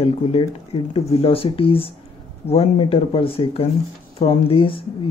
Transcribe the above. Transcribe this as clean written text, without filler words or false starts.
Calculate into velocity is 1 meter per second. From this